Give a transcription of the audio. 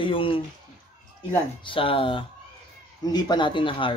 Yung ilan sa hindi pa natin na-harvest.